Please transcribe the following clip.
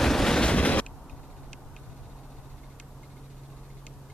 (no speech)